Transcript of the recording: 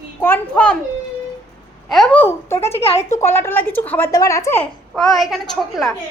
Confirm. এ বাবু, তোর কাছে কি আরেকটু কলা টলা কিছু খাবার দাবার আছে? ও এখানে ছোকলা।